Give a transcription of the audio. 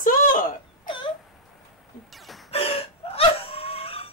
Up?